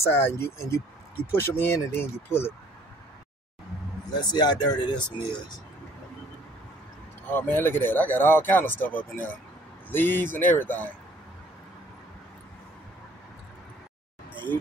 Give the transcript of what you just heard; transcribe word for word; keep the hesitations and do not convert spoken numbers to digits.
Side, and you and you, you push them in and then you pull it. Let's see how dirty this one is. Oh man, look at that. I got all kind of stuff up in there. Leaves and everything. And you